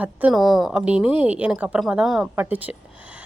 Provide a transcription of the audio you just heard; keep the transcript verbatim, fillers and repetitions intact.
கத்துனோம் அப்படின்னு எனக்கு அப்புறமா தான் பட்டுச்சு.